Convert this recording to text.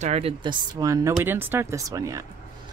Started this one. No, we didn't start this one yet.